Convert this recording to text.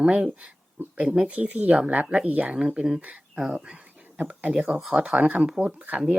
ไม่ เป็นไม่ที่ที่ยอมรับและอีกอย่างหนึ่งเป็น เดี๋ยวขอถอนคำพูดคำที่